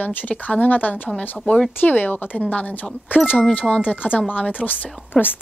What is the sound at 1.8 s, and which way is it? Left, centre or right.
Speech, left.